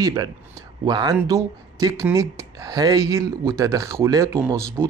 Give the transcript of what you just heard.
وعنده تكنيك هايل وتدخلاته مظبوطة.